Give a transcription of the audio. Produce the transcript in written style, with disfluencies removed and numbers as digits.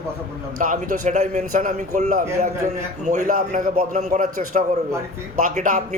কথা বললাম। তা আমি তো সেটাই মেনশন আমি করলাম যে একজন মহিলা আপনাকে বদনাম করার চেষ্টা করবে, বাকিটা আপনি।